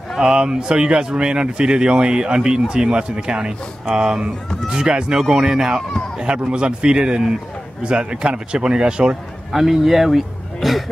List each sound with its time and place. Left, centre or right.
0.2 s speech: right
9.5 s a man's voice: centre